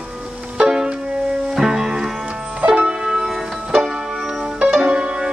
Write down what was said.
(no speech)